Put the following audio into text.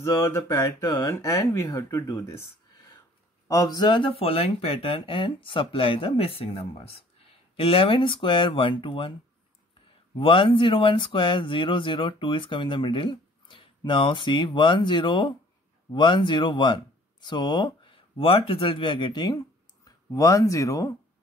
Observe the pattern and we have to do this. Observe the following pattern and supply the missing numbers. 11 square 1 to 1. 101 square 0 0 2 is coming in the middle. Now see 1 0 1 0 1. So what result we are getting? 1 0.